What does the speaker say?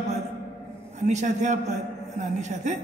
પદ, આની સાથે આ પદ અને આની સાથે.